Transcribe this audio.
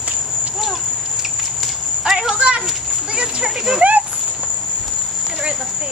All right, hold on. Leah's trying to go next. Get it right in the face.